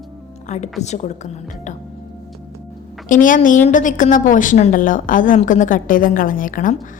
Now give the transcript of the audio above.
അടുപ്പിച്ച് കൊടുക്കുന്നുണ്ട് കേട്ടോ. ഇനി ആ നീണ്ടു നിൽക്കുന്ന പോർഷൻ ഉണ്ടല്ലോ, അത് നമുക്കൊന്ന് കട്ട് ചെയ്തും കളഞ്ഞേക്കണം.